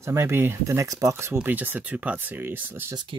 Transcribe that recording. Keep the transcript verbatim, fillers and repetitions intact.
So maybe the next box will be just a two-part series. Let's just keep